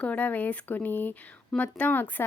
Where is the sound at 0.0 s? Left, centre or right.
Left.